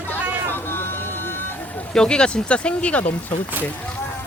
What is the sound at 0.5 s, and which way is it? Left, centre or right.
Vehicle, left.